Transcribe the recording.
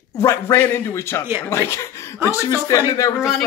Right, ran into each other. Yeah. Like she was standing there with the